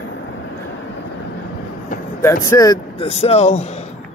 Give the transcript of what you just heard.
That said, the cell.